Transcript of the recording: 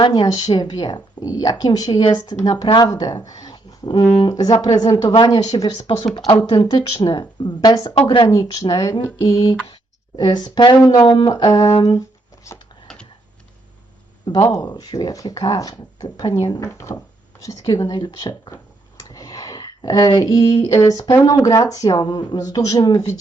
Siebie, jakim się jest naprawdę, zaprezentowania siebie w sposób autentyczny, bez ograniczeń i z pełną. Boziu, jakie karty, panienko, wszystkiego najlepszego. I z pełną gracją, z dużym